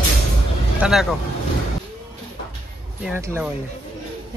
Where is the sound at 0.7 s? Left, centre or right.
Centre.